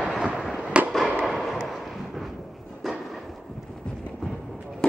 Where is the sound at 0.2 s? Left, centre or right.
Centre.